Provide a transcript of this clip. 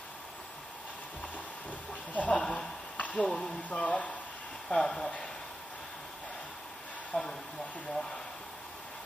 Yol onu insana həyata. Hadi, yaxşı.